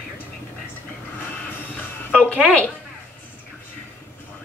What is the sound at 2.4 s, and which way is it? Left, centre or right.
Speech, centre.